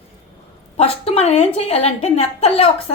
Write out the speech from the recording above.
First మనం ఏం చేయాలంటే నెత్తళ్ళే ఒకసారి.